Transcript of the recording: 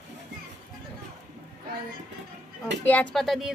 পেঁয়াজ পাতা দিয়ে।